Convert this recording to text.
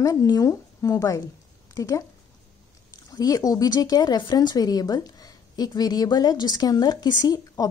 है new mobile, ठीक है। और ये OBJ क्या है, रेफरेंस वेरिएबल, एक वेरिएबल है जिसके अंदर किसी